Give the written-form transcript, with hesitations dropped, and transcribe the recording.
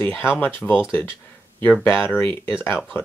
See how much voltage your battery is outputting.